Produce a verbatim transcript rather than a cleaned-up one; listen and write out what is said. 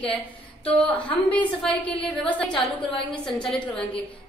है, तो हम भी सफाई के लिए व्यवस्था चालू करवाएंगे, संचालित करवाएंगे।